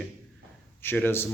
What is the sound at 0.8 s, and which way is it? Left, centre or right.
Speech, left.